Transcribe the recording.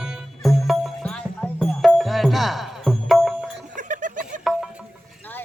என்ன?